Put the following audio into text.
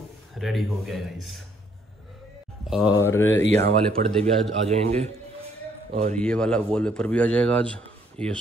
Ready हो गया guys. और यहाँ वाले पर्दे भी आज आ जाएंगे और ये वाला वॉलपेपर भी आ जाएगा आज। ये।